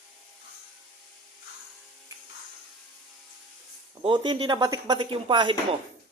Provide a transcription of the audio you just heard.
Mabuti hindi na batik-batik yung pahid mo.